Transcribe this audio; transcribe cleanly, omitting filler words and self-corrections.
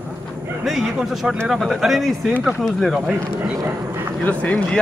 नहीं, ये कौन सा शॉट ले रहा हूँ पता? अरे नहीं, सेम का क्लोज ले रहा हूँ भाई, ये तो सेम लिया।